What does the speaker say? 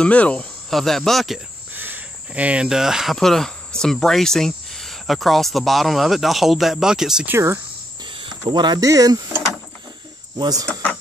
The middle of that bucket, and I put some bracing across the bottom of it to hold that bucket secure. But what I did was